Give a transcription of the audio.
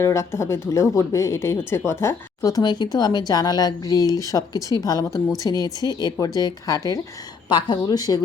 রাখতে হবে, ধুলেও পড়বে, এটাই হচ্ছে কথা। প্রথমে কিন্তু আমি জানালা, গ্রিল সব কিছুই ভালো মতন মুছে নিয়েছি। এরপর যে খাটের পাখাগুলো সেগুলো।